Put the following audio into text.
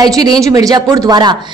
IG range Mirzapur द्वारा।